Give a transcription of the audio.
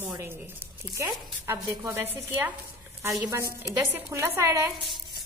मोड़ेंगे, ठीक है। अब देखो, अब ऐसे किया, अब ये बंद इधर से खुला साइड है।